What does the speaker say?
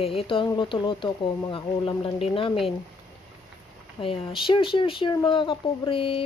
Ito ang luto-luto ko, mga ulam lang din namin. Kaya share, share, share mga kapobre.